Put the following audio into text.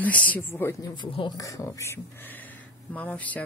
На сегодня влог. В общем, мама вся.